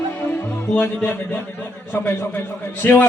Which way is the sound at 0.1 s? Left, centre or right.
Left.